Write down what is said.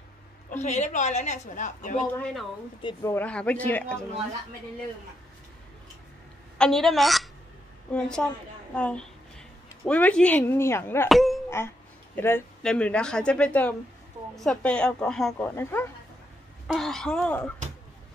โอเคเรียบร้อยแล้วเนี่ยสวยแล้วเดี๋ยว โบมาให้น้อง ติดโบนะคะเมื่อกี้อาจจะ นอนละไม่ได้เริ่มอ่ะ อันนี้ได้ไหมมันสั้นได้อุ้ยเมื่อกี้เห็นเหนียงด้วยอ่ะเดี๋ยวหมิวนะคะ จะไปเติมสเปรย์แอลกอฮอล์ก่อนนะคะอ๋อฮะ